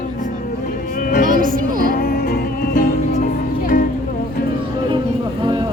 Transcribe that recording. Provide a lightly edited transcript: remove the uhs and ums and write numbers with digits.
Hamsi mi o?